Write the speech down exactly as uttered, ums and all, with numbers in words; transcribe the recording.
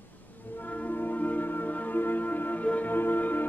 (no speech)